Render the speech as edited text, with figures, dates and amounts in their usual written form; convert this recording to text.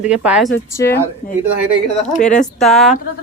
এদিকে পায়েস হচ্ছে, বেরেস্তা।